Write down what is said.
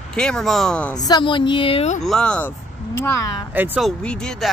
Camera mom. Someone you love. Mwah. And so we did that.